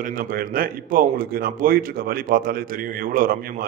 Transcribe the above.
தான் போயிருந்தேன். இப்போ உங்களுக்கு நான் போயிட்டு இருக்க வழி பார்த்தாலே தெரியும் எவ்வளோ ரம்யமாக.